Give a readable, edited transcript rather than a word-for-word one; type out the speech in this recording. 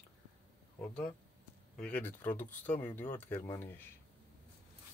ხო და ვიყიდით პროდუქტს და მივდივართ გერმანიაში.